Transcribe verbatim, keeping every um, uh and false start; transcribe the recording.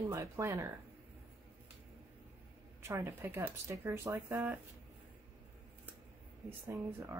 In my planner, trying to pick up stickers like that. These things are.